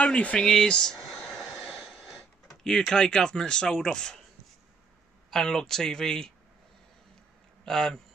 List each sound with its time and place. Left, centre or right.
0.0 s speech: left
0.4 s speech: centre
0.9 s a sound: centre
2.9 s speech: centre
5.3 s speech: centre
7.6 s speech: centre